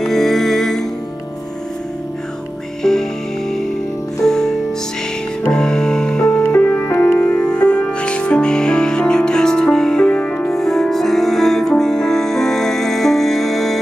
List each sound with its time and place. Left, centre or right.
0.0 s music: centre
2.8 s music: centre
6.4 s music: left
7.2 s music: centre